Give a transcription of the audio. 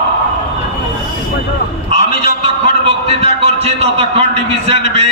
আমি যতক্ষণ বক্তৃতা করছি ততক্ষণ ডিভিশন।